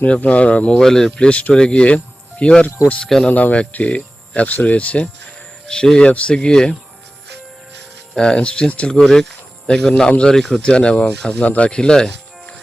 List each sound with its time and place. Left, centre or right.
0.0 s speech: left
0.8 s speech: centre
1.3 s speech: left
3.0 s speech: centre
3.2 s speech: left
5.6 s speech: centre
8.1 s speech: centre
9.0 s speech: centre
10.3 s speech: centre
10.6 s speech: centre
11.4 s speech: left
11.7 s music: centre